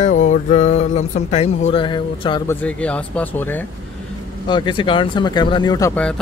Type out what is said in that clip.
और lump sum time हो रहा है वो 4 बजे के आसपास हो रहे हैं। किसी कारण से मैं कैमरा नहीं उठा पाया था।